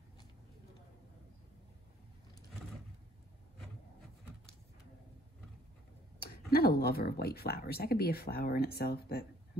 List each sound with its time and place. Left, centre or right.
6.1 s speech: left